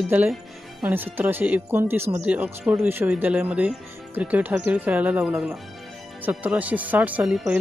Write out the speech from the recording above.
विद्यालय आणि 1729मध्ये Oxford विश्वविद्यालयामध्ये cricket हा खेळ खेळायला जाऊ लागला. 1760 साली पहिला.